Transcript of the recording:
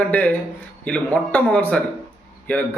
అంటే వీళ్ళు మొట్టమొదటిసారి ఇలా.